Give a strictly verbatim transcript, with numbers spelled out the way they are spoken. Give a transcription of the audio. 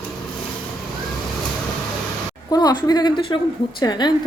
কোনো অসুবিধা কিন্তু সেরকম হচ্ছে না, জানেন তো।